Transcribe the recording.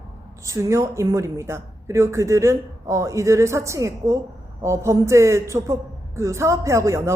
중요 인물입니다. 그리고 그들은 이들을 사칭했고 범죄 조폭 그 상업회하고 연합.